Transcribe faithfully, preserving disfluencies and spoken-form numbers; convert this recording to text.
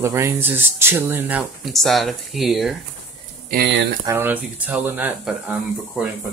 Lorraine's just chilling out inside of here. And I don't know if you can tell or not, but I'm recording from